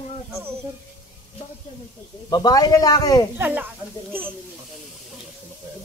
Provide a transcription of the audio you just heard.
Babae, lalaki? Lalaki.